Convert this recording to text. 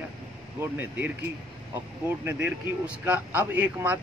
Court ने देर की और कोर्ट ने देर की, उसका अब एकमात्र।